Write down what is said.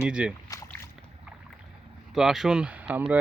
নিজে। তো আসুন আমরা।